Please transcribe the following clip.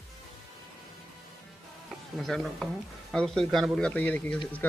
मैं साइड में रखता हूँ। और दोस्तों गाना बोल गया था, ये देखिए इसका।